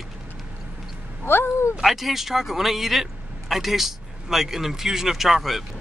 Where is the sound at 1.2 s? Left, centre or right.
Left.